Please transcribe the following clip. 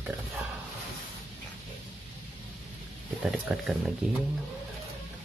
Kita dekatkan lagi.